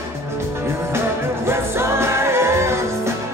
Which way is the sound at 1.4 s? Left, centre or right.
Right.